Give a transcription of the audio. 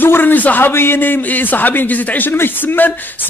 Dewren iṣaḥabiyen kis itɛicen, mak tsemman? S